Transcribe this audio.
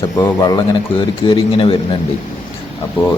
അപ്പോൾ വെള്ളം ഇങ്ങനെ കയറി കയറി ഇങ്ങനെ വരുന്നുണ്ട്. അപ്പോൾ